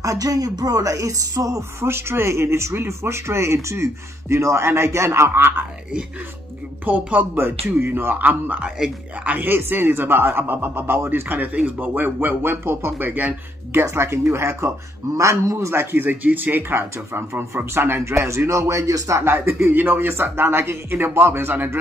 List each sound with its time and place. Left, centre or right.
0.0 s a woman's voice: right
1.8 s speech: right
6.9 s speech: right
7.4 s speech: right
8.6 s speech: centre
9.4 s speech: right
13.8 s speech: right
16.7 s speech: right